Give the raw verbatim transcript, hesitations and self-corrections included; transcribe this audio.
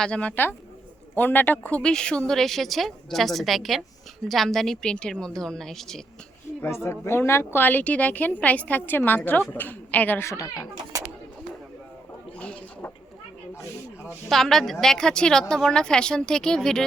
পাজামাটা, ওড়নাটা খুবই সুন্দর এসেছে, জাস্ট দেখেন জামদানি প্রিন্টের মধ্যে ওড়না এসেছে। ওড়নার কোয়ালিটি দেখেন, প্রাইস থাকছে মাত্র এগারোশো টাকা। তো আমরা দেখাচ্ছি রত্নবর্ণা ফ্যাশন থেকে ভিডিও।